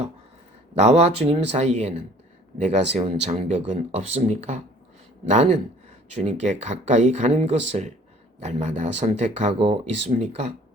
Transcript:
나와 주님 사이에는 내가 세운 장벽은 없습니까? 나는 주님께 가까이 가는 것을 날마다 선택하고 있습니까?